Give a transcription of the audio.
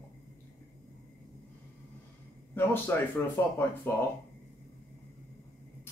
Now I must say, for a 4.4,